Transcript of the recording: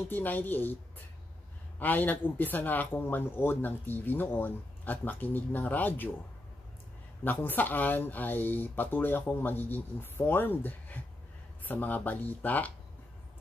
1998 ay nag-umpisa na akong manood ng TV noon at makinig ng radyo, na kung saan ay patuloy akong magiging informed sa mga balita.